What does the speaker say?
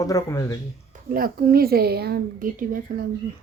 কতটা কমেছে দেখি? ফোলা কমিয়েছে, এখন গিঁটে ব্যথা লাগছে।